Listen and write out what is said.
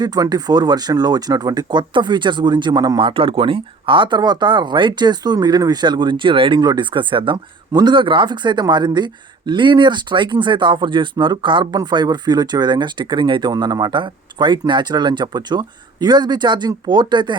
24 వర్షన్లో వచ్చినటువంటి కొత్త ఫీచర్స్ గురించి మనం మాట్లాడుకొని ఆ తర్వాత రైడ్ చేస్తూ మిగిలిన విషయాల గురించి రైడింగ్లో డిస్కస్ చేద్దాం. ముందుగా గ్రాఫిక్స్ అయితే మారింది. లీనియర్ స్ట్రైకింగ్స్ అయితే ఆఫర్ చేస్తున్నారు. Carbon fibre feel వచ్చే విధంగా స్టిక్కరింగ్ అయితే ఉందన్నమాట. క్వైట్ న్యాచురల్ అని చెప్పొచ్చు. USB charging port అయితే.